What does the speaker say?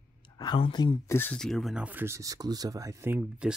I don't think this is the Urban Outfitters exclusive. I think this